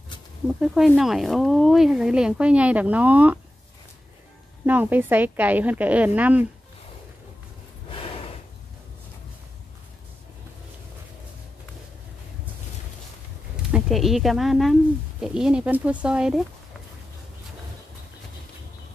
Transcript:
มันคือควายน้อย โอ้ย เพิ่นสิเลี้ยงควายใหญ่ดอกเนาะ น้องไปใส่ไก่เพิ่นก็เอิ้นนำ มาเจ๊อีก็มานำ เจ๊อีนี่เป็นผู้ซอยเด้